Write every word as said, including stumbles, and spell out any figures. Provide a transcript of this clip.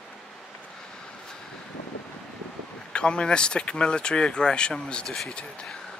Communistic military aggression was defeated.